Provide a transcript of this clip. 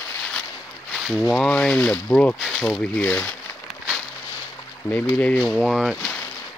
line the brook over here. Maybe they didn't want